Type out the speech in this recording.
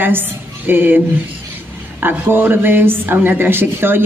Acordes a una trayectoria.